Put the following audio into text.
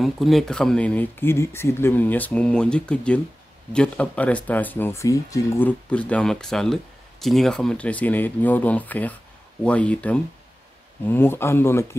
Ku nekk xam ne kii di Sidy Lamine Niass moom moo njëkk a jël jot ab arrestation fii ci nguuru président Macky Sall, ci ñi nga xamante ne si ne it ñoo doon xeex, waaye itam mu àndoon ak.